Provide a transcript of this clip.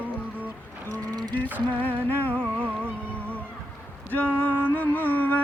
Oldu, dur gitme ne olur. Canımı.